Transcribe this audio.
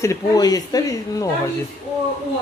Сельпо есть, да много где. Там есть.